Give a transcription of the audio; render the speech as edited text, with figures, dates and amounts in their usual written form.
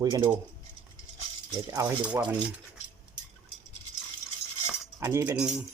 คุยกันดู เดี๋ยวจะเอาให้ดูว่ามัน อันนี้เป็น